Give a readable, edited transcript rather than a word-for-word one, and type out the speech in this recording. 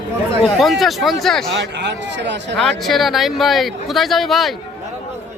ও 50 50। হাট সেরা নাইম ভাই। কোথায় যাবে ভাই?